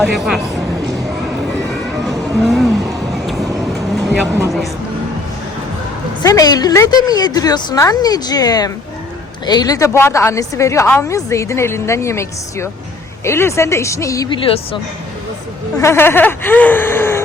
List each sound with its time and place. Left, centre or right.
0.0 s speech: centre
2.0 s a sound: centre
4.4 s speech: centre
6.2 s a woman's voice: centre
15.8 s a woman's voice: centre